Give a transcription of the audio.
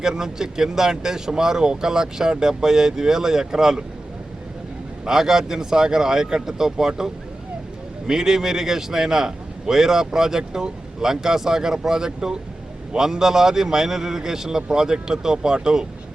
దగ్గర నుంచి కింద అంటే సుమారు 1,75,000 ఎకరాలు నాగార్జున సాగర్ ఆయకట్టుతో పాటు మీడియం ఇరిగేషన్ అయిన వైరా ప్రాజెక్టు, లంకాసాగర్ ప్రాజెక్టు, వందలాది మైనర్ ఇరిగేషన్ల ప్రాజెక్టులతో పాటు.